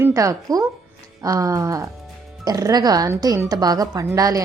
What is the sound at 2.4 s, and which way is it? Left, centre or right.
Speech, right.